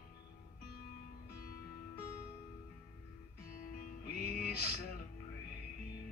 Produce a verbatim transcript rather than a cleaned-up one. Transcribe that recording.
We celebrate.